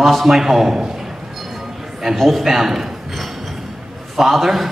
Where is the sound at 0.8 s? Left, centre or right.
Centre.